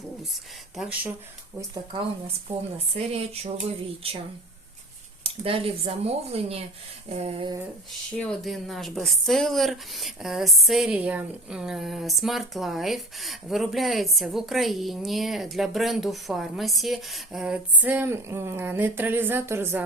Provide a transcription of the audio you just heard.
Бус. Так що ось така у нас повна серія чоловіча. Далі в замовленні ще один наш бестселер, серія Smart Life, виробляється в Україні для бренду Pharmacy. Це нейтралізатор.